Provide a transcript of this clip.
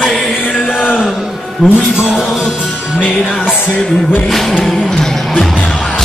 Made love, we both made our separate ways.